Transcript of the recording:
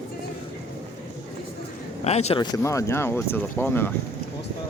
Вечір вихідного дня, вулиця заповнена.